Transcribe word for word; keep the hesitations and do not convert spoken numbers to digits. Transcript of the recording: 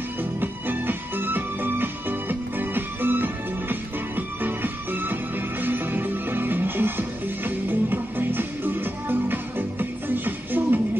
(no speech)